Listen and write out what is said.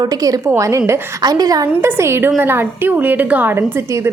കയറി പോകാനുണ്ട്. അതിന്റെ രണ്ട് സൈഡും നല്ല അടിപൊളിയായിട്ട് ഗാർഡൻ സെറ്റ് ചെയ്തിട്ടുണ്ട്.